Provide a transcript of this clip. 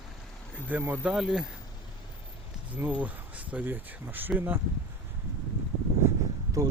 Йдемо далі. Знову стоїть машина.